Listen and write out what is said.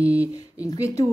Inquietudini.